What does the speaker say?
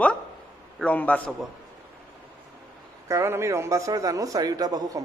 Rhombus হ'ব, কাৰণ আমি ৰম্বাছৰ জানো চাৰিওটা বাহু সমান।